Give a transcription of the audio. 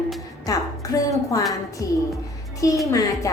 กับคลื่นความถี่ที่มาจาก